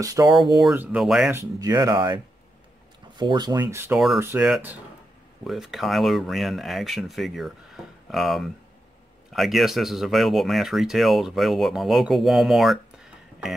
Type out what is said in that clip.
Star Wars The Last Jedi Force Link starter set with Kylo Ren action figure. I guess this is available at mass retail. It's available at my local Walmart.